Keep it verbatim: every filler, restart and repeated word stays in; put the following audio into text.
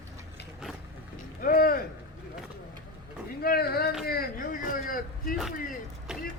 에이, 인간의 사장님, 여기 저, 저, 티비,